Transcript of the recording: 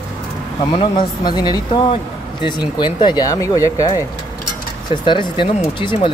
Vámonos, más dinerito. De 50 ya, amigo, ya cae. Se está resistiendo muchísimo el